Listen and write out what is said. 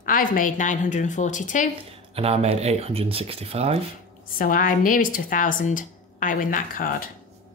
I've made 942. And I made 865. So I'm nearest to 1,000. I win that card.